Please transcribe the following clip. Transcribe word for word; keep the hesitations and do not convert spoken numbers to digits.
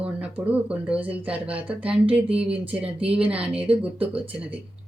ఉన్నప్పుడు కొన్ని రోజుల తర్వాత తండ్రి దీవించిన దీవెన అనేది గుర్తుకొచ్చినది.